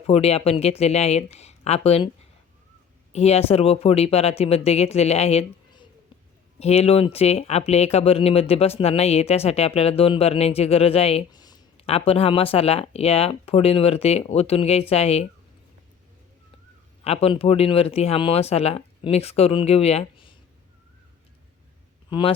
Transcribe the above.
फोडी आपण घेतलेल्या आहेत. आपण या सर्व फोडी परातीमध्ये घेतलेल्या आहेत. हे लोणचे आपल्या एका बरणीमध्ये बसणार नाही आहे, त्यासाठी आपल्याला दोन बरण्यांची गरज आहे. आपण हा मसाला या फोडींवरती ओतून घ्यायचा आहे. आपण फोडींवरती हा मसाला मिक्स करून घेऊया.